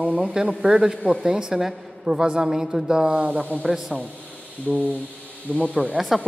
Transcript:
Não tendo perda de potência, né, por vazamento da compressão do motor. Essa